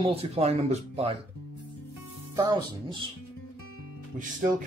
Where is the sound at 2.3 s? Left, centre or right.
Centre.